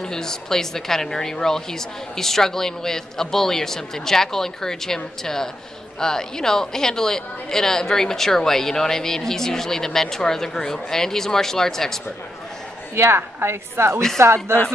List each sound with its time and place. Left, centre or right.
0.0 s a woman's voice: centre
12.9 s a woman's voice: right